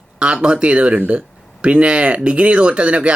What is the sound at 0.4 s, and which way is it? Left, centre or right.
Speech, right.